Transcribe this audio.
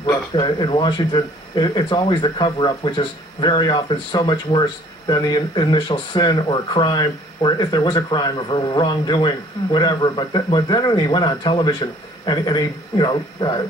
In Washington, it's always the cover-up, which is very often so much worse than the initial sin or crime, or if there was a crime or wrongdoing, whatever. But then when he went on television and he, you know,